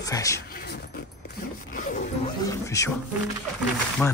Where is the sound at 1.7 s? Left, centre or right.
Left.